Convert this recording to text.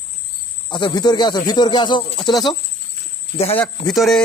আসো ভিতরকে আসো, ভিতরকে আসো, চলে আসো, দেখা যাক ভিতরে।